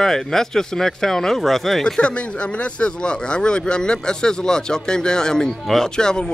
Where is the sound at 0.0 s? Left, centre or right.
Centre.